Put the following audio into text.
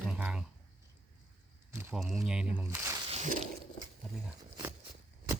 ห่างๆ พ้อหมู่ใหญ่นี่มึง เอาไปค่ะ